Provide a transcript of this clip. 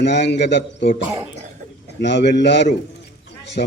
ಜನಾಂಗದ ತೋಟ. ನಾವೆಲ್ಲರೂ.